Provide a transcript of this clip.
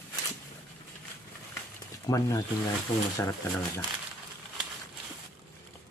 Tikman natin guys kung masarap talaga siya.